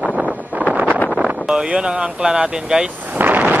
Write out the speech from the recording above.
So, yun ang angkla natin guys.